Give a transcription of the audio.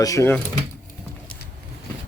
Побачення.